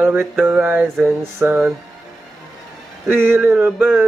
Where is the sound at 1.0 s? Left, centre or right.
Right.